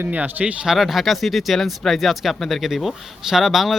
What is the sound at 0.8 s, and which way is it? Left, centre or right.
Speech, centre.